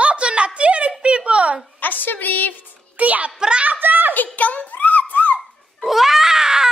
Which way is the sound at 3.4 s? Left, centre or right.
Right.